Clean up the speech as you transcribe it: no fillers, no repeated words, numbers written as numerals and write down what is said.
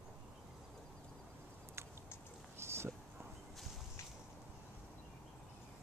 So.